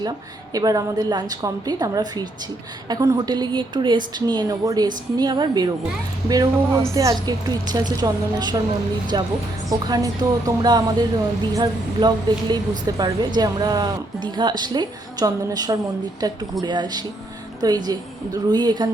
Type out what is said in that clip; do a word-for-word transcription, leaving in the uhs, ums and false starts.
এবার আমাদের lunch complete, আমরা ফিরছি। এখন হোটেলে গিয়ে একটু রেস্ট নিয়ে নেবো, রেস্ট নিয়ে আবার বেরোবো। বেরোবো বলতে আজকে একটু ইচ্ছা আছে চন্দনেশ্বর মন্দির যাব। ওখানে তো তোমরা আমাদের দীঘার ব্লগ দেখলেই বুঝতে পারবে যে আমরা দীঘা আসলে চন্দনেশ্বর মন্দিরটা একটু ঘুরে আসি। তো এই যে রুহি এখান।